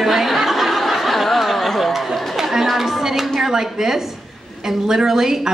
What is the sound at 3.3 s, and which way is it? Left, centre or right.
A woman's voice, centre.